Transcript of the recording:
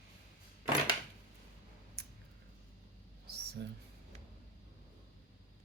Все.